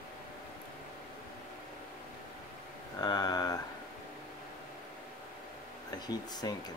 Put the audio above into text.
The heat sink.